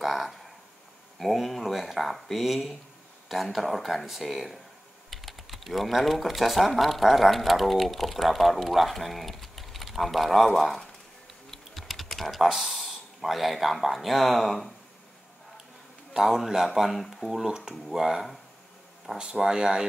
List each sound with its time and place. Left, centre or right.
0.0 s a sound: centre
1.2 s speech: centre
11.5 s typing: centre
12.4 s speech: centre
16.1 s speech: centre
17.5 s speech: centre
19.3 s speech: centre